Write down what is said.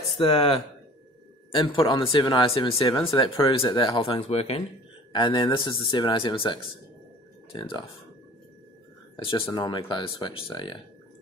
That's the input on the 7077, so that proves that that whole thing's working. And then this is the 7076. Turns off. It's just a normally closed switch, so yeah.